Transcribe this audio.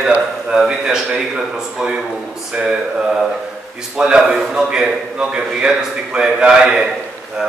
Jedna viteška igra kroz koju se ispoljavaju mnoge, mnoge vrijednosti koje gaje.